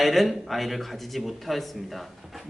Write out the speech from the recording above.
라헬은 아이를 가지지 못하였습니다.